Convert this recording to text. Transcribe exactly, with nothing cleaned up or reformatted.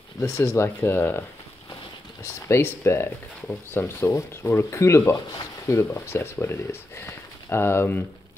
This is like a, a space bag of some sort, or a cooler box. Cooler box, that's what it is. Um,